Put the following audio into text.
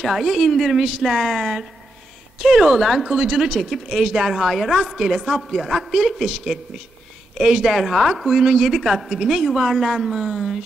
Aşağıya indirmişler. Keloğlan kılıcını çekip ejderhaya rastgele saplayarak delik deşik etmiş. Ejderha kuyunun 7 kat dibine yuvarlanmış.